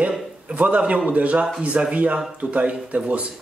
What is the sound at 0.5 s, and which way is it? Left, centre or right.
Speech, right.